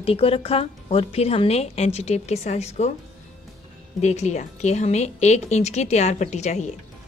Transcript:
पट्टी को रखा और फिर हमने एंची टेप के साथ इसको देख लिया कि हमें 1 इंच की तैयार पट्टी चाहिए।